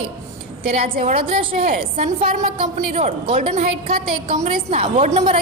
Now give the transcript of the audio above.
ત્યારે આજે વડોદરા શહેર Sun Pharma company road golden height ખાતે કોંગ્રેસના વોર્ડ નંબર